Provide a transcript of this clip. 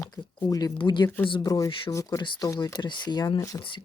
Кулі, будь-яку зброю, що використовують росіяни, оці.